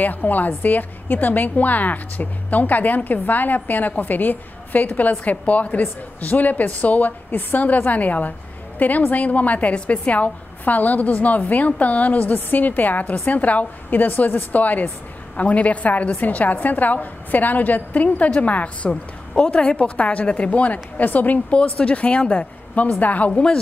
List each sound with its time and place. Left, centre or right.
0.0 s a woman's voice: left
21.5 s a woman's voice: left